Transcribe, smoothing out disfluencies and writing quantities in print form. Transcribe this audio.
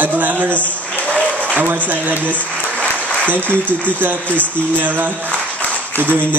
A glamorous awards night like this. Thank you to Tita Christine Nera for doing this.